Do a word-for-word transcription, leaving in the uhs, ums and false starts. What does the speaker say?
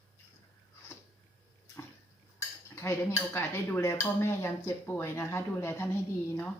ใครได้มีโอกาสได้ดูแลพ่อแม่ยามเจ็บป่วยนะคะ ดูแลท่านให้ดีเนาะ